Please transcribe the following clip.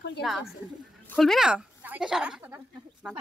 খুলবি না?